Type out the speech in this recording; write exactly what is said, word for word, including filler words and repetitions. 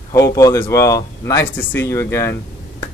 Hope all is well. Nice to see you again.